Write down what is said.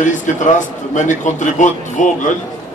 Këtë rast me një kontribut të vogël.